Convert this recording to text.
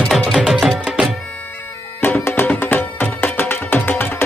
(no speech)